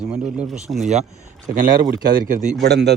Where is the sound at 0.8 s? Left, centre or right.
Right.